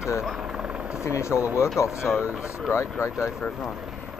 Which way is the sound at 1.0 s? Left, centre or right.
Left.